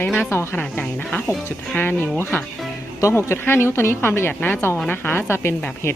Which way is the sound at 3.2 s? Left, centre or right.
Left.